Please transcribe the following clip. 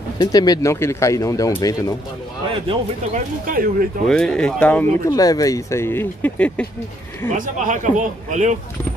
Você não tem medo não que ele cair não, der um vento não? É, deu um vento agora e não caiu, então. Foi, ele tá muito leve aí isso aí. Quase a barraca boa, valeu.